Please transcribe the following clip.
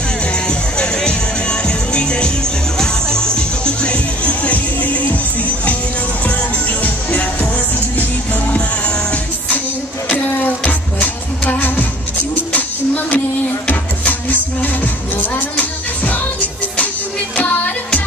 Girls, what about you? Look at my man with the funny smile. No, I don't know what's wrong if it's keeping me thought about.